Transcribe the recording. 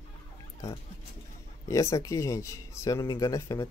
Tá? E essa aqui, gente, se eu não me engano é fêmea.